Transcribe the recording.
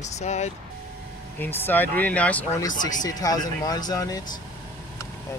Inside really nice, only 60,000 miles on it. And